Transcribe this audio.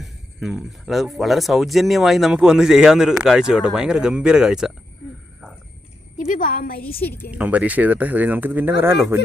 അത് വളരെ സൗജന്യമായി നമുക്ക് വന്ന് ചെയ്യാവുന്നൊരു കാഴ്ച കേട്ടോ. ഭയങ്കര ഗംഭീര കാഴ്ച. പരീക്ഷ ചെയ്തിട്ട് അത് കഴിഞ്ഞ് നമുക്കിത് പിന്നെ വരാമല്ലോ.